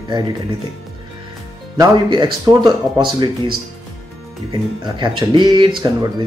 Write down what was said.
edit anything. Now you can explore the possibilities. You can capture leads, convert